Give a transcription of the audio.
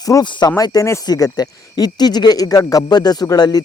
Proof ಸಮೇತನೇ ಸಿಗುತ್ತೆ. ಇತ್ತೀಚೆಗೆ ಈಗ ಗಬ್ಬದ ಹಸುಗಳಲ್ಲಿ.